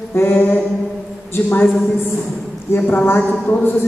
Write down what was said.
de mais atenção. E é para lá que todos os